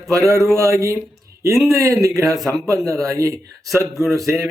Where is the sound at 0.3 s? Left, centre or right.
Right.